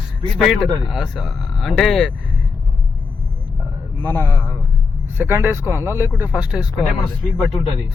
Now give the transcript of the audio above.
Speed అంటే మన second వేసుకోవాలా లేకుంటే ఫస్ట్ వేసుకోవాలా? మన స్పీడ్ బట్టి ఉంటుంది.